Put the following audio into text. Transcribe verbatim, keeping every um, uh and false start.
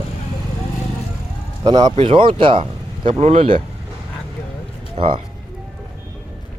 તને આપીશ હો ચા, થેપલું લઈ લે. હા.